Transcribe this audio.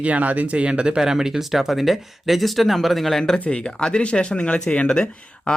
ആദ്യം ചെയ്യേണ്ടത്. Paramedical staff അതിൻ്റെ രജിസ്റ്റർ നമ്പർ നിങ്ങൾ എൻ്റർ ചെയ്യുക. അതിനുശേഷം നിങ്ങൾ ചെയ്യേണ്ടത്,